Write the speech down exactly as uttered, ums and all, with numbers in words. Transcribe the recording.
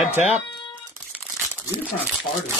Head tap. You're trying to.